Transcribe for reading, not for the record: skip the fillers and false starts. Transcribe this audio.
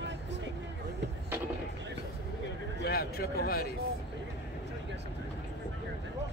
We have triple hoodies.